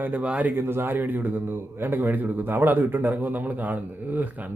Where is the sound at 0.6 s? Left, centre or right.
Right.